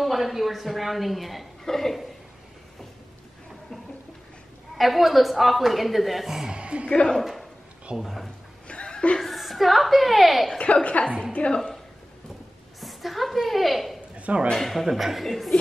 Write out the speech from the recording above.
One of you are surrounding it. Everyone looks awfully into this. Go. Hold on. Stop it! Go, Cassie, go. Stop it! It's all right. It's nothing bad.